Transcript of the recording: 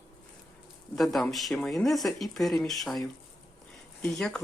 Додам ще майонеза і перемішаю. І як